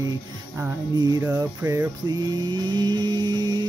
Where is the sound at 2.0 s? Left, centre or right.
Right.